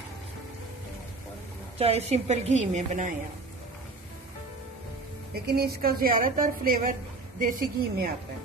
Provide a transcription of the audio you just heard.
चाहे सिंपल घी में बनाएं आप, लेकिन इसका ज़्यादातर फ्लेवर देसी घी में आता है।